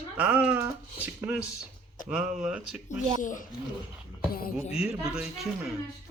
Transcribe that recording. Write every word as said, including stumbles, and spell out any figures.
Aa, çıkmış. Vallahi çıkmış. Bu bir, bu da iki mi?